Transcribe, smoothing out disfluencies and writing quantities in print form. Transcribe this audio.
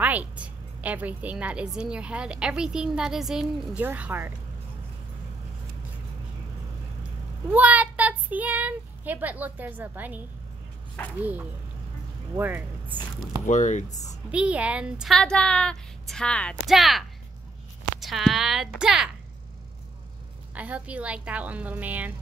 Write everything that is in your head, everything that is in your heart. What? That's the end? Hey, but look, there's a bunny. Yeah. Words. Words. The end. Ta-da! Ta-da! Ta-da! I hope you like that one, little man.